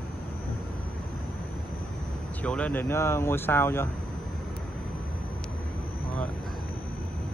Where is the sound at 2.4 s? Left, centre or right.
Centre.